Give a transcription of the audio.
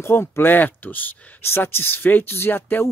Completos, satisfeitos e até